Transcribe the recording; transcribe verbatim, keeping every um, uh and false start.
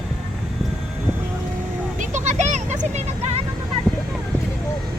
Dito ka din kasi may nag-aano na dito.